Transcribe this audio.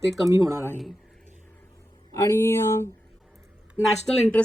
ते कमी होणार आहे. आणि नॅशनल इंटरेस्ट.